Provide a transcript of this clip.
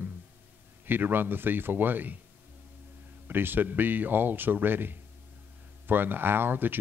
He'd have run the thief away. But he said, be also ready, for in the hour that you